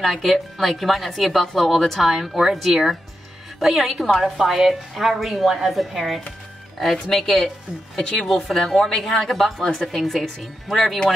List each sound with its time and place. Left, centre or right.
0.0 s speech: centre